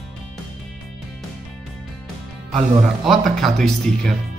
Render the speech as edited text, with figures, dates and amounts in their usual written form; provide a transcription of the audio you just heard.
Allora, ho attaccato i sticker.